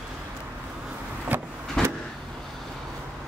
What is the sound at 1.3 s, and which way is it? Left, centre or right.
Vehicle, right.